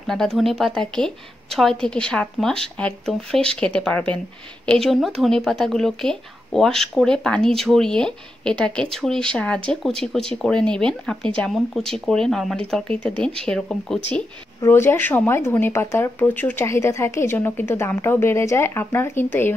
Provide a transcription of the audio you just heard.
আপনারা ধনেপাতাকে 6 থেকে 7 মাস একদম ফ্রেশ খেতে পারবেন। এই জন্য ধনেপাতাগুলোকে ওয়াশ করে পানি ঝরিয়ে এটাকে ছুরির সাহায্যে কুচি কুচি করে নেবেন। আপনি যেমন কুচি করে নর্মালি তরকারিতে দেন সেরকম কুচি। রোজার সময় ধনেপাতার প্রচুর চাহিদা থাকে, এই জন্য কিন্তু দামটাও বেড়ে যায়। আপনারা কিন্তু।